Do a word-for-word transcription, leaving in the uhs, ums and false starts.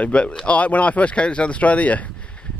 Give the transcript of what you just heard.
But I, when I first came to South Australia,